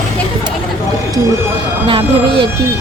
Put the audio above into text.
একটু না ভেবেই আর কি।